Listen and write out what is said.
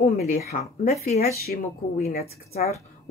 ومليحه، ما فيهاش شي مكونات كتار.